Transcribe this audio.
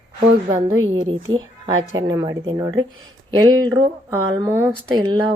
ಹೋಗಿ ಬಂದು ಈ ರೀತಿ ಆಚರಣೆ ಮಾಡಿದೆ ನೋಡ್ರಿ. ಎಲ್ಲರೂ ಆಲ್ಮೋಸ್ಟ್ ಎಲ್ಲ.